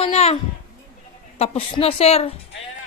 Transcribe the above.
Na. Tapos na, sir.